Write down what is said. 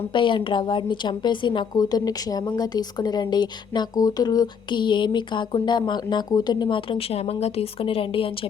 చంపేయండి రా, వాడిని చంపేసి నా కూతుర్ని క్షేమంగా తీసుకుని రండి, నా కూతురుకి ఏమీ కాకుండా నా కూతుర్ని మాత్రం క్షేమంగా తీసుకుని రండి అని చెప్పి.